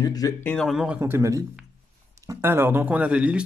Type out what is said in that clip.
J'ai énormément raconté ma vie. Alors, donc on avait l'illustration.